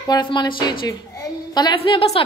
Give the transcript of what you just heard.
ورا 8 شي يجي؟ طلع 2 بس.